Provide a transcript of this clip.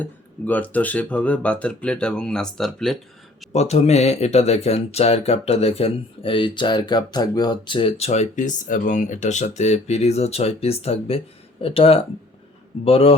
গর্ত শেপ হবে, ভাতের প্লেট এবং নাস্তার প্লেট। প্রথমে এটা দেখেন, চায়ের কাপটা দেখেন। এই চায়ের কাপ থাকবে হচ্ছে 6 পিস এবং এটার সাথে পিরিজও 6 পিস থাকবে। এটা বড়।